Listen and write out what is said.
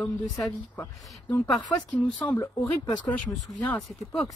L'homme de sa vie, quoi. Donc parfois, ce qui nous semble horrible, parce que là, je me souviens à cette époque,